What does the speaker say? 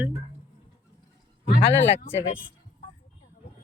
ভালো লাগছে বেশ।